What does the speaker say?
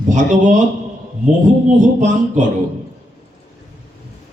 ভাগবত মোহ মোহ পান করো।